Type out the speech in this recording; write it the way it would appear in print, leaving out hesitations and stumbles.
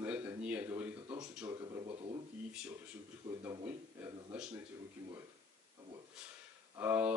Это не говорит о том, что человек обработал руки и все. То есть он приходит домой и однозначно эти руки моет. Вот.